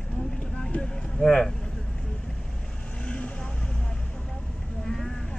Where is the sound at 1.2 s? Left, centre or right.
Centre.